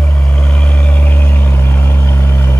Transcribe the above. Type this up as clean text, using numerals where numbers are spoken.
(no speech)